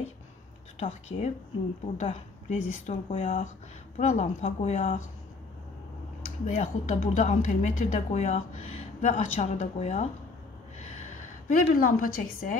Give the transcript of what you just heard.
Tutaq ki, burada rezistor qoyaq, bura lampa qoyaq və yaxud da burada ampermetr də qoyaq və açarı da qoyaq. Belə bir lampa çəksək.